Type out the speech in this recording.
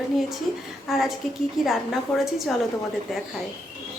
নিয়েছি। আর আজকে কি কি রান্না করেছি চলো তোমাদের দেখায়।